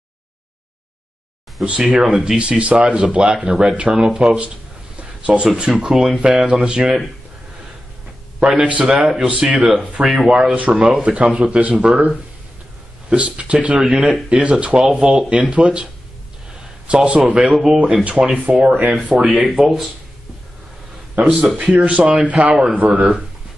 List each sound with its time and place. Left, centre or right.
1.6 s speech: centre
2.4 s speech: right
3.9 s speech: centre
5.0 s a sound: right
5.6 s speech: centre
8.4 s speech: right
10.0 s speech: centre
10.3 s speech: right
13.1 s speech: right
19.0 s speech: right
19.3 s speech: centre
21.1 s speech: right